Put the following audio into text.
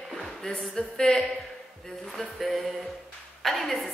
This is the fit. This is the fit. I think this is